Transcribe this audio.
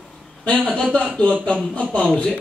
Ahi hang a taktak tua kam a pau sia.